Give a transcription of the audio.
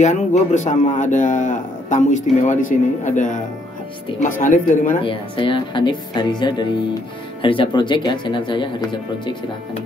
Gue bersama ada tamu istimewa di sini, ada Mas Hanif dari mana? Ya, saya Hanif Hariza dari Hariza Project ya, channel saya Hariza Project, silahkan.